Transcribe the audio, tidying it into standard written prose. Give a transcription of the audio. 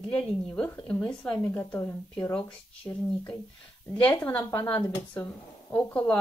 Для ленивых, и мы с вами готовим пирог с черникой. Для этого нам понадобится около